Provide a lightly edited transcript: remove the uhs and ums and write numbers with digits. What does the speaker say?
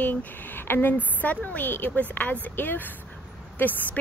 And then suddenly it was as if the